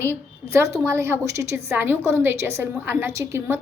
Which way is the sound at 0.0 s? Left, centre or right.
Right.